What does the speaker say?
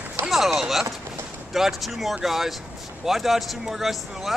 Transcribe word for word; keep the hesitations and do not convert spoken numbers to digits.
I'm not all left. Dodge two more guys. Why dodge two more guys to the left?